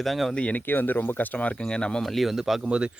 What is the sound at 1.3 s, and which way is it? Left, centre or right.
Speech, left.